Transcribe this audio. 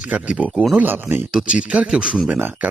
চিৎকার দিব, কোনো লাভ নেই, তো চিৎকার কেউ শুনবে না।